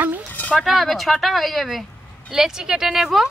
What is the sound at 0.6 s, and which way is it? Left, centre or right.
A woman's voice, centre.